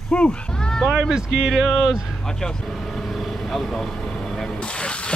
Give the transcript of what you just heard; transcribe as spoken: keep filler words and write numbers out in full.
Whew. Bye, mosquitoes. Watch out. That was also.